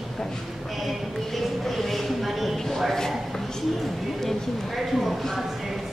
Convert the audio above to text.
And we basically raise money for refugees through virtual concerts.